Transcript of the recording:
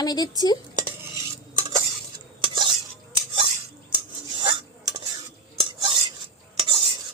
আমি দিচ্ছি।